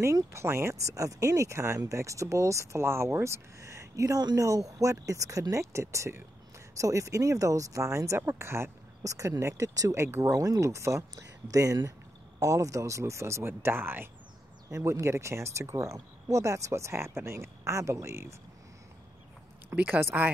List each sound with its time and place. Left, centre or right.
0.0 s speech: right
9.0 s speech: right
13.5 s speech: right
14.7 s speech: right
19.7 s speech: right
20.0 s speech: right